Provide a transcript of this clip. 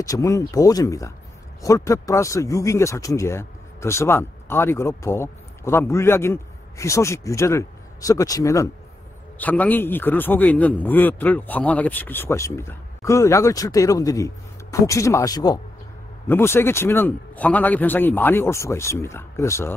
전문 보호제입니다. 홀펫 플러스 유기인계 살충제, 더스반, 아리그로포, 그 다음 물약인 휘소식 유제를 섞어 치면은 상당히 이 그늘 속에 있는 무효엽들을 황화낙엽 시킬 수가 있습니다. 그 약을 칠 때 여러분들이 푹 치지 마시고 너무 세게 치면은 황화낙엽 현상이 많이 올 수가 있습니다. 그래서